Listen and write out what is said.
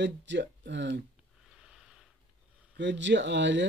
کٔتجہِ آلٮ۪ن۔